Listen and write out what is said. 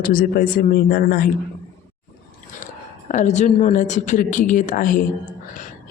तुझे पैसे मिळणार नाहीत. अर्जुन मोनाची फिरकी घेत आहे.